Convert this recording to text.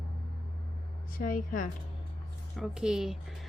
ใช่ค่ะ โอเค